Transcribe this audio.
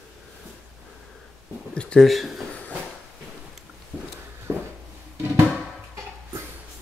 Este es.